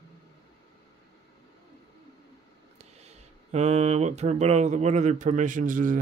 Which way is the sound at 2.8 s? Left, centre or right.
Right.